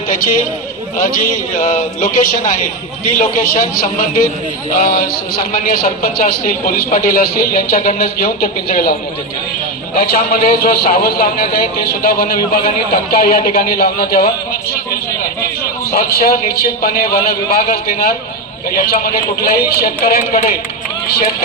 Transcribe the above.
त्याची जी लोकेशन आहे ती लोकेशन संबंधित सन्माननीय सरपंच असतील, पोलीस पाटील असतील, यांच्याकडनंच घेऊन ते पिंजरे लावण्यात येतील. त्याच्यामध्ये जो सावज लावण्यात आहे ते सुद्धा वन विभागाने तत्काळ या ठिकाणी लावण्यात यावं. पक्ष निश्चितपणे वन विभागच देणार. याच्यामध्ये कुठल्याही शेतकऱ्यांकडे.